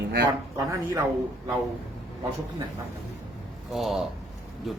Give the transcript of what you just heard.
ก่อนหน้านี้เราชกที่ไหนบ้างครับ ก็หยุด